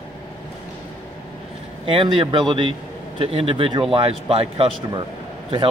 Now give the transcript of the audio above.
And the ability to individualize by customer to help.